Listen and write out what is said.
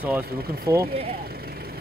Size we're looking for. Yeah.